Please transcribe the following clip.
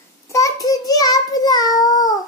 चाचू जी, आप लाओ।